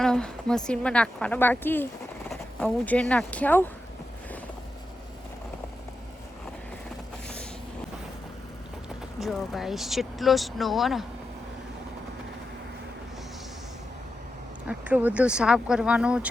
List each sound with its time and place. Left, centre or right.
0.0 s a woman's voice: centre
9.1 s a woman's voice: centre
14.7 s a woman's voice: centre